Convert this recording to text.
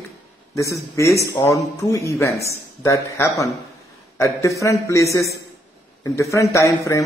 This is based on two events that happen at different places in different time frame.